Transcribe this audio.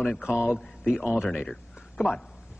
Called the alternator. Come on.